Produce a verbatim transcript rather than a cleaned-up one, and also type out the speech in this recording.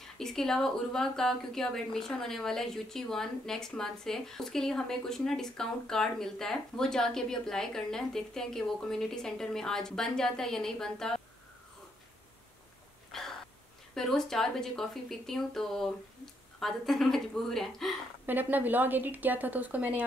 इसके अलावा उर्वा का क्योंकि अब एडमिशन होने वाला है यूची one next month से, उसके लिए हमें कुछ ना डिस्काउंट कार्ड मिलता है, वो जाके अभी अप्लाई करना है। देखते हैं कि वो कम्युनिटी सेंटर में आज बन जाता है या नहीं बनता। मैं रोज़ चार बजे कॉफ़ी पीती हूँ तो आदतन मजबूर है। मैंने अपना व्लॉग एडिट किया था तो उसको मैंने।